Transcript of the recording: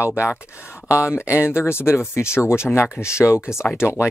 Back. And there is a bit of a feature which I'm not going to show because I don't like.